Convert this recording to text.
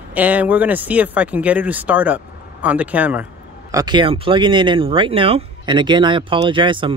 And we're gonna see if I can get it to start up on the camera. Okay, I'm plugging it in right now. And again, I apologize. I'm